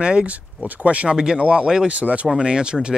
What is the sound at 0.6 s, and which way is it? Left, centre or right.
Speech, right.